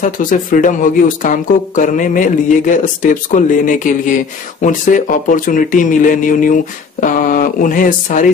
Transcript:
साथ उसे फ्रीडम होगी उस काम को करने में लिए गए स्टेप्स को लेने के लिए, उनसे अपॉर्चुनिटी मिले न्यू न्यू, उन्हें सारी।